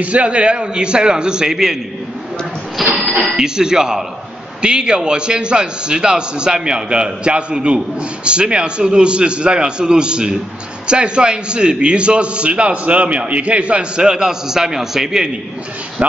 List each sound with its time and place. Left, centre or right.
0.0 s a man's voice: right
2.8 s speech: centre
3.3 s a man's voice: centre
16.0 s speech: right